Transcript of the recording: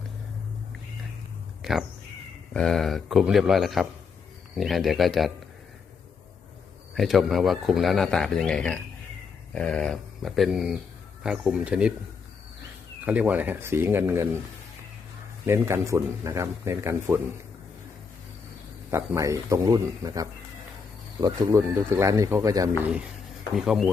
ครับ คลุมเรียบร้อยแล้วครับ นี่ฮะเดี๋ยวก็จะ ให้ชมฮะว่าคลุมแล้วหน้าตาเป็นยังไงฮะ มันเป็นผ้าคลุมชนิด เขาเรียกว่าอะไรฮะสีเงินเงิน เน้นกันฝุ่นนะครับ เน้นกันฝุ่น ตัดใหม่ตรงรุ่นนะครับ รถทุกรุ่นทุกร้านนี่เขาก็จะมีข้อมูล